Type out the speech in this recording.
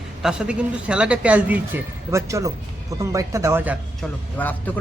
তার সাথে কিন্তু স্যালাডে পেঁয়াজ দিচ্ছে। এবার চলো প্রথম বাইটটা দেওয়া যাক। চলো এবার আস্তে করে।